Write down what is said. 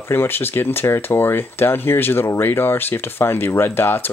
Pretty much just getting territory. Down here is your little radar, so you have to find the red dots.